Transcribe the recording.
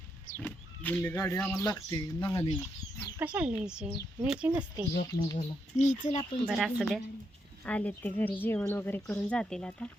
म्हणले गाडी आम्हाला लागते, नका नेऊ. कशाला न्यायची? न्यायची नसते. जात नाही झाला. चल आपण. बरं, असू द्या. आले ते घरी, जेवण वगैरे करून जातील आता.